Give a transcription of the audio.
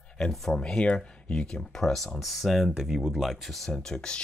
And from here, you can press on send if you would like to send to